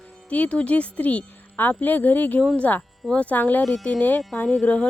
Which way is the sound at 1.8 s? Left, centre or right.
Left.